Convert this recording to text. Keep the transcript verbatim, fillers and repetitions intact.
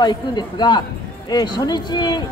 行くんですが、えー、初日。